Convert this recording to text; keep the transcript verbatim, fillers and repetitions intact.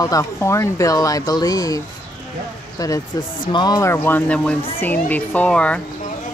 A hornbill, I believe, but it's a smaller one than we've seen before.